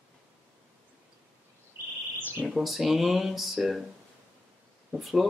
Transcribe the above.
Tome consciência do fluxo.